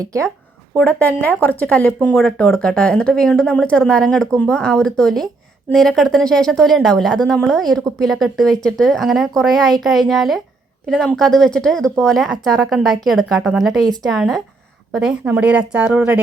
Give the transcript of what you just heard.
കൂടെ തന്നെ കുറച്ച് കല്ലുപ്പും കൂടെ ഇട്ട് കൊടുക്കുക കേട്ടോ. എന്നിട്ട് വീണ്ടും നമ്മൾ ചെറുനാരങ്ങ എടുക്കുമ്പോൾ ആ ഒരു തൊലി നീരൊക്കെ എടുത്തതിന് ശേഷം തൊലി ഉണ്ടാവില്ല, അത് നമ്മൾ ഈ ഒരു കുപ്പിയിലൊക്കെ ഇട്ട് വെച്ചിട്ട് അങ്ങനെ കുറേ ആയി കഴിഞ്ഞാൽ പിന്നെ നമുക്കത് വെച്ചിട്ട് ഇതുപോലെ അച്ചാറൊക്കെ ഉണ്ടാക്കി എടുക്കാം കേട്ടോ. നല്ല ടേസ്റ്റാണ്. അപ്പോൾ അതെ, നമ്മുടെ ഈ ഒരു അച്ചാർ റെഡി.